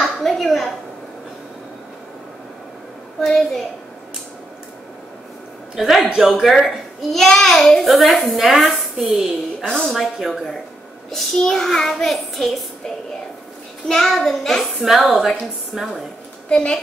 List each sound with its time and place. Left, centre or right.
0.2 s a sound: centre
3.2 s a child's voice: centre
5.8 s a child's voice: centre
9.7 s a child's voice: centre
13.8 s a child's voice: centre
14.8 s a woman's voice: centre
16.4 s a woman's voice: centre